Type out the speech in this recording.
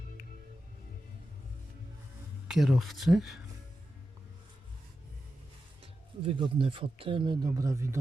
Kierowcy. Wygodne fotele, dobra widoczność.